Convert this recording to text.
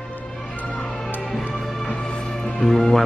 Ooh, I